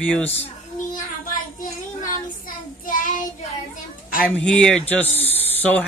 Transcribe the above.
Views. I'm here just so